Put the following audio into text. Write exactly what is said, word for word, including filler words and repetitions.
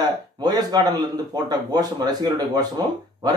போயஸ் கார்டன்ல இருந்து போட்ட கோஷம், ரசிகருடைய கோஷமும்.